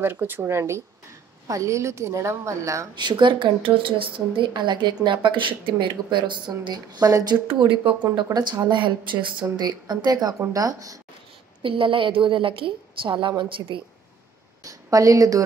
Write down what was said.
వరకు చూడండి. పల్లీలు తినడం వల్ల షుగర్ కంట్రోల్ చేస్తుంది, అలాగే జ్ఞాపక శక్తి మెరుగుపరుస్తుంది, మన జుట్టు ఊడిపోకుండా కూడా చాలా హెల్ప్ చేస్తుంది. అంతేకాకుండా పిల్లల ఎదుగుదలకి చాలా మంచిది. పల్లీలు.